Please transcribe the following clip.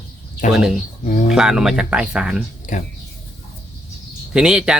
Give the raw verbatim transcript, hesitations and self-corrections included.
ตัวหนึ่ง คลานออกมาจากใต้ศาล ครับ ทีนี้อาจารย์